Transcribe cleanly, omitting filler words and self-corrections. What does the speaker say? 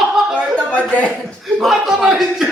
Kwarta pa din. Kwarta pa rin.